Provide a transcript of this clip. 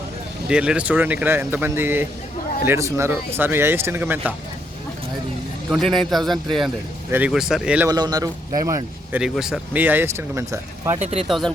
Dear leaders, చూడండి ఇక్కడ ఎంతమంది లీడర్స్ ఉన్నారు. సార్, మీ హైయెస్ట్ ఇన్కమ్ ఎంత? అది 29,300. Very good sir. ఏ లెవెల్లో ఉన్నారు? Diamond. Very good sir. మీ హైయెస్ట్ ఇన్కమ్ ఎంత సార్? 43,000.